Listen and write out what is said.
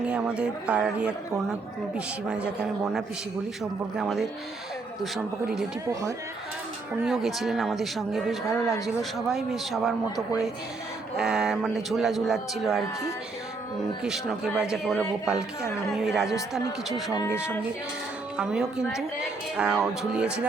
আমাদের পাড়ারই এক বনা পিসি, মানে যাকে আমি বনা পিসি বলি, সম্পর্কে আমাদের দূর সম্পর্কে রিলেটিভও হয়, উনিও গেছিলেন আমাদের সঙ্গে। বেশ ভালো লাগছিলো, সবাই বেশ সবার মতো করে মানে ঝোলা ঝুলাচ্ছিলো আর কি, কৃষ্ণকে বা যাকে বলে গোপালকে। আর আমি ওই রাজস্থানি কিছু সঙ্গে সঙ্গে আমিও কিন্তু ঝুলিয়েছিলাম।